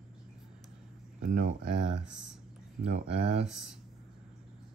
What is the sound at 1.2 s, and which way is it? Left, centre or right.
Speech, right.